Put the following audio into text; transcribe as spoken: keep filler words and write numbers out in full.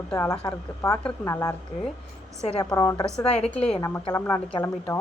அழகாக இருக்குது, பார்க்குறக்கு நல்லாயிருக்கு. சரி, அப்புறம் ட்ரெஸ்ஸு தான் எடுக்கலையே, நம்ம கிளம்பலான்னு கிளம்பிட்டோம்.